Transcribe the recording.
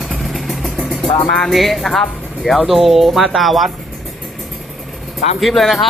ประมาณนี้นะครับ เดี๋ยวดูมาตราวัด ตามคลิปเลยนะครับ